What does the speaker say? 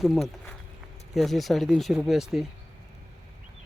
किंमत ही अशी 350 रुपये असते.